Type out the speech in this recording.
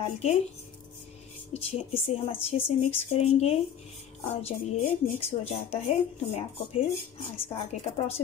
डाल के इसे हम अच्छे से मिक्स करेंगे और जब ये मिक्स हो जाता है तो मैं आपको फिर इसका आगे का प्रोसेस।